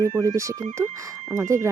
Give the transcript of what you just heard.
পরিবেশে কিন্তু আমাদের।